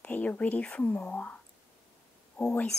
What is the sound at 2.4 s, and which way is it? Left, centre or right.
Speech, left.